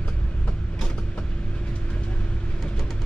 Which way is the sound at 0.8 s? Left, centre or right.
Left.